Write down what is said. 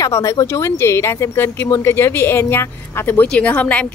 Chào toàn thể cô chú anh chị đang xem kênh Kim Moon Cơ Giới VN nha. Thì buổi chiều ngày hôm nay em.